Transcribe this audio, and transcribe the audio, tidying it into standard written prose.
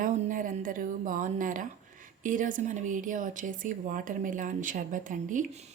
ఎలా ఉన్నారు అందరూ? బాగున్నారా? ఈరోజు మన వీడియో వచ్చేసి వాటర్ మిలాన్ షర్బత్ అండి.